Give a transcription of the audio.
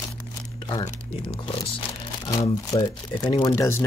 aren't even close. But if anyone does